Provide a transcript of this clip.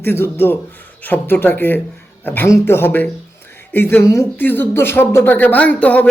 মুক্তিযুদ্ধ শব্দটাকে ভাঙতে হবে। এই যে মুক্তিযুদ্ধ শব্দটাকে ভাঙতে হবে।